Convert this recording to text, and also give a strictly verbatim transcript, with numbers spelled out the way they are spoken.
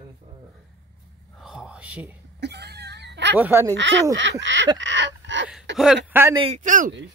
Oh, shit. What if I need two? What if I need two?